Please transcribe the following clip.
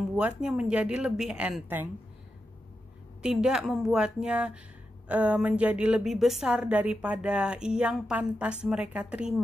Membuatnya menjadi lebih enteng, tidak membuatnya menjadi lebih besar daripada yang pantas mereka terima.